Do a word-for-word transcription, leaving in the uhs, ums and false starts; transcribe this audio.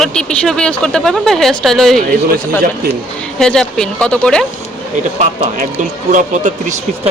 টিপ হিসেবে ইউজ করতে পারবেন বা হেয়ার স্টাইলও ইউজ করতে এগুলো হিজাব পারবেন। পিন। হেজাব পিন কত করে? এটা পাতা, একদম পুরা পাতা, ত্রিশ পিস।